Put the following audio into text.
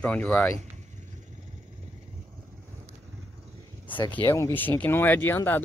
Pra onde vai. Isso aqui é um bichinho que não é de andar.